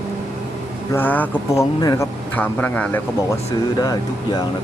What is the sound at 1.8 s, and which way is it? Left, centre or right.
Speech, left.